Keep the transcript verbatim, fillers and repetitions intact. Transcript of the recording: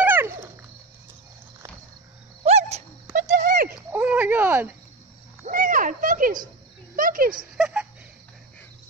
God! What? What the heck? Oh my god. Hang on, focus! Focus!